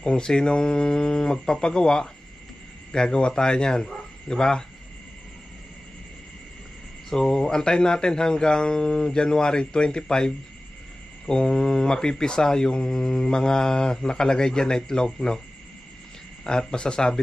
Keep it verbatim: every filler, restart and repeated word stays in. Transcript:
Kung sinong magpapagawa, gagawa tayo niyan, di ba? So, antayin natin hanggang January twenty-five kung mapipisa yung mga nakalagay dyan na itlog, no? At masasabi